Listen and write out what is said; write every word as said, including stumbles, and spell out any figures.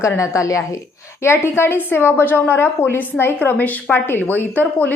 करण्यात आले आहे. या ठिकाणी सेवा बजावणाऱ्या पोलीस नाईक रमेश पाटील व इतर पोलीस.